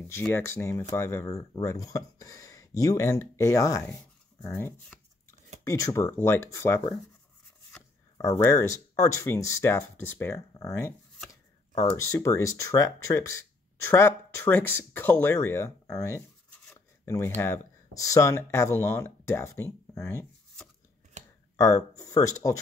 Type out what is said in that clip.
GX name if I've ever read one. You and AI. All right. Beetrooper Light Flapper. Our rare is Archfiend's Staff of Despair. All right. Our super is Traptrix Calaria. All right. Then we have Sun Avalon Daphne. All right. Our first ultra